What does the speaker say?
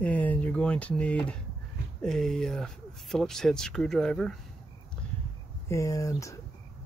And you're going to need a Phillips head screwdriver and